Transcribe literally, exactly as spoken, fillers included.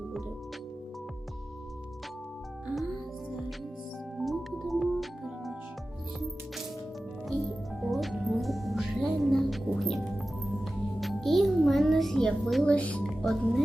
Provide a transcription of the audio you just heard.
Буде. А зараз ми будемо переміщуватися. І от ми вже на кухні. І в мене з'явилось одне.